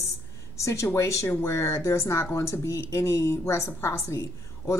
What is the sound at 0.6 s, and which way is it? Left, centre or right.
Speech, left.